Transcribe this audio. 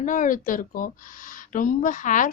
அழுத்தம் இருக்கும், ரொம்ப ஹேர்.